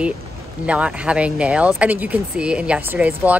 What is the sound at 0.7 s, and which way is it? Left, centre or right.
Speech, centre.